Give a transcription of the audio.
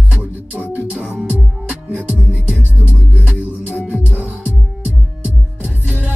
Ходит по пятам. Нет, мы не gangsta, мы гориллы на битах.